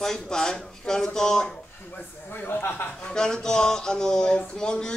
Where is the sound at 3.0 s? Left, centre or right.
Centre.